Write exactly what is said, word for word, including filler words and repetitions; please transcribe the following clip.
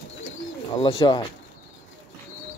الله شاهد.